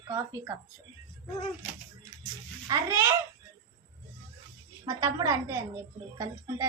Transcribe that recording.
Coffee cups. అరే మా తమ్ముడు అంటే అండి ఎప్పుడు కలుసుకుంటా.